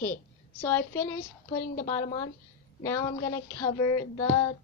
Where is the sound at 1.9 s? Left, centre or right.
Centre.